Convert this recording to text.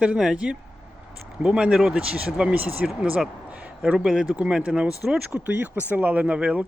Інтернеті, бо в мене родичі ще 2 місяці назад робили документи на отстрочку, то їх посилали на ВЛК.